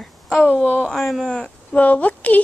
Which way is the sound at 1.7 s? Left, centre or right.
Left.